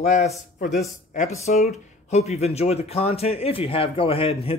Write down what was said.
For this episode. Hope you've enjoyed the content. If you have, go ahead and hit